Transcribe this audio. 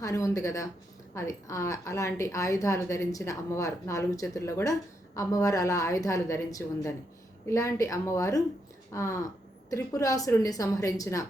అని ఉంది కదా, అది అలాంటి ఆయుధాలు ధరించిన అమ్మవారు, నాలుగు చేతుల్లో కూడా అమ్మవారు అలా ఆయుధాలు ధరించి ఉందని. ఇలాంటి అమ్మవారు త్రిపురాసురుణ్ణి సంహరించిన.